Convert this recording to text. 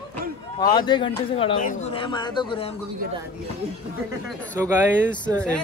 आधे घंटे से खड़ा हूँ। गुरैम आया तो गुरैम को भी कटा दिया। So guys.